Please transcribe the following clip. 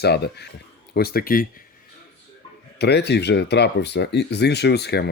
Сяде. Ось такий третій вже трапився і з іншою схемою.